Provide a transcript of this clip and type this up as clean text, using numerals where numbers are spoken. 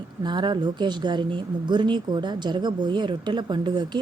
నారా లోకేష్ గారిని ముగ్గురిని కూడా జరగబోయే రొట్టెల పండుగకి.